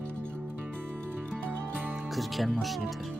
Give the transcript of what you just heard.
40 elmas yeter.